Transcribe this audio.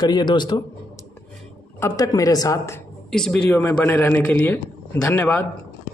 करिए दोस्तों। अब तक मेरे साथ इस वीडियो में बने रहने के लिए धन्यवाद।